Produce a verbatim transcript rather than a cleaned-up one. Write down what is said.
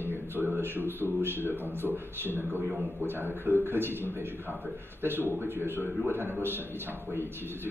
元左右的速速录师的工作是能够用国家的科科技经费去 cover。但是我会觉得说，如果他能够省一场会议，其实这。